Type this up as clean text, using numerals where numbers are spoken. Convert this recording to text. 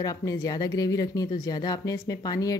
अगर आपने ज़्यादा ग्रेवी रखनी है तो ज़्यादा आपने इसमें पानी ऐड।